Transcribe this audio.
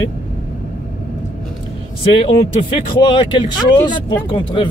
C'est on te fait croire à quelque chose pour qu'on te réveille.